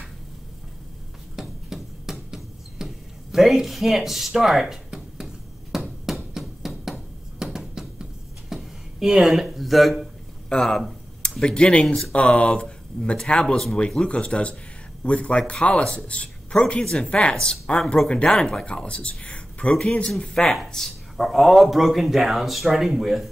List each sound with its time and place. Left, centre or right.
1.3 s a sound: centre
7.5 s music: centre
10.5 s speech: centre
12.1 s speech: left; by 23.3 s centre